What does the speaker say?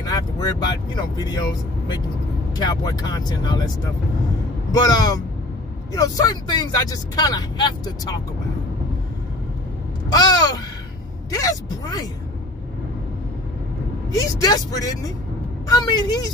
And I have to worry about, you know, videos, making cowboy content and all that stuff. But, you know, certain things I just kind of have to talk about. Dez Bryant. He's desperate, isn't he? I mean, he's